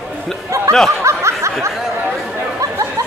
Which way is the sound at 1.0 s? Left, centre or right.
Right.